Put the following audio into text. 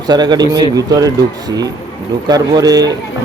Answer একাডেমির ভিতরে ঢুকছি, ঢোকার পরে।